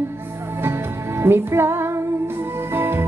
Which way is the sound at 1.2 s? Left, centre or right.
Right.